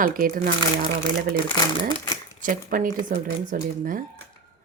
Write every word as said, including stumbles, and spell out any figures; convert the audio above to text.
கேட்டிருந்தாங்க யாரும் அவைலபிள் இருக்கான்னு. செக் பண்ணிவிட்டு சொல்கிறேன்னு சொல்லியிருந்தேன்.